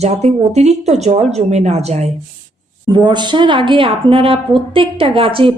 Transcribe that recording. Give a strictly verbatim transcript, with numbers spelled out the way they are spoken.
যাতে অতিরিক্ত জল জমে না যায়। বর্ষার আগে আপনারা প্রত্যেকটা গাছে।